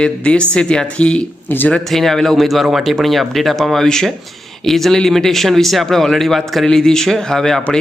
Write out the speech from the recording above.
દેશ છે ત્યાંથી હિજરત થઈને આવેલા ઉમેદવારો માટે પણ અહીંયા અપડેટ આપવામાં આવી છે. એજની લિમિટેશન વિશે આપણે ઓલરેડી વાત કરી લીધી છે. હવે આપણે.